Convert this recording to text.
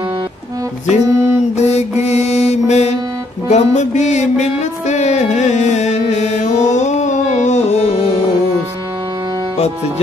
जिंदगी में गम भी मिलते हैं ओ पत।